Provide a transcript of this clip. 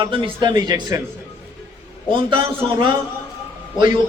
Yardım istemeyeceksin. Ondan sonra ve.